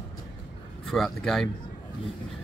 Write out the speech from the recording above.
Throughout the game.